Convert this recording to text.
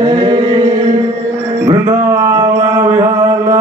Vrindavan Bihar.